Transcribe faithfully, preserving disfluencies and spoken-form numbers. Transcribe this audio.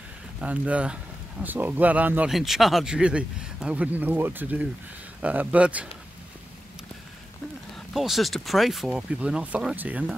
And uh, I'm sort of glad I'm not in charge, really. I wouldn't know what to do. Uh, but Paul says to pray for people in authority, and